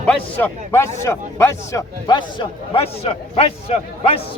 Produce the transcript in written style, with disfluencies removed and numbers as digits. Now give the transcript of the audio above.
2200, 2200, 2200, 2200, 2200।